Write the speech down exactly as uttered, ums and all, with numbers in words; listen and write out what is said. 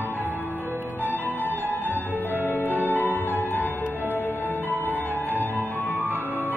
(no speech)